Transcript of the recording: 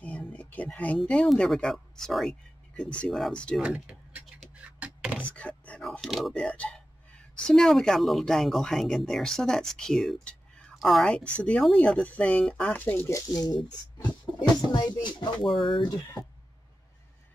And it can hang down. There we go. Sorry, you couldn't see what I was doing. Let's cut that off a little bit. So now we got a little dangle hanging there, so that's cute. All right, so the only other thing I think it needs is maybe a word.